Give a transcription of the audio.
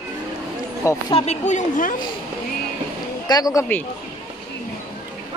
Coffee. Sabi ko yung ham. Kaya ko kape.